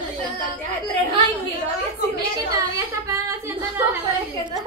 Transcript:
Hace 3 años y todavía Miki todavía está pagando $100.